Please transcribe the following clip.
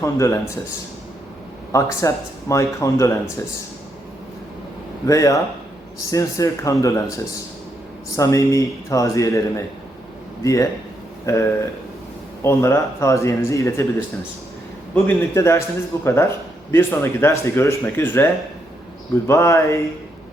Condolences. Accept my condolences. Veya sincere condolences. Samimi taziyelerimi diye onlara taziyenizi iletebilirsiniz. Bugünlük de dersimiz bu kadar. Bir sonraki derste görüşmek üzere. Goodbye.